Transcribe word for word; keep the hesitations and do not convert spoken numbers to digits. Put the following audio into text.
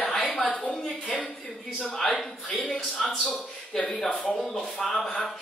Heimat umgekämmt in diesem alten Trainingsanzug, der weder Form noch Farbe hat.